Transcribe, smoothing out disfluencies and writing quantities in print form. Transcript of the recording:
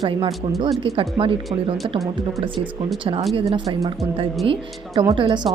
Fry ಮಾಡಿಕೊಂಡು ಅದಕ್ಕೆ cut ಮಾಡಿ ಇಟ್ಕೊಂಡಿರೋಂಥ ಟೊಮೊಟೊನೂ ಕೂಡ ಸೇರಿಸ್ಕೊಂಡು ಚೆನ್ನಾಗಿ ಅದನ್ನು ಫ್ರೈ ಮಾಡ್ಕೊತಾ ಇದ್ದೀನಿ. ಟೊಮೊಟೊ ಎಲ್ಲ.